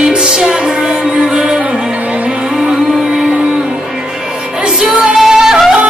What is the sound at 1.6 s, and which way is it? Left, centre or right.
Music, right.